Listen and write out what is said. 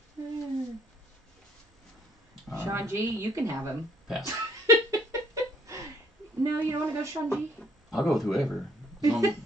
Sean G, you can have him. Pass. No, you don't want to go Sean G? I'll go with whoever. As long